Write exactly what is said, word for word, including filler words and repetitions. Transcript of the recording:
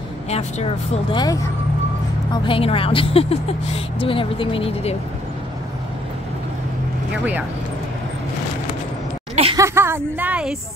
After a full day of hanging around, doing everything we need to do. Here we are. Nice.